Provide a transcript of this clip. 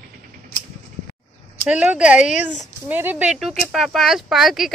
Hello guys, मेरे बेटू के पापा आज पार्क।